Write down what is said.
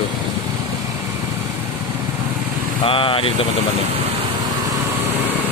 Nah, ini teman-teman nih.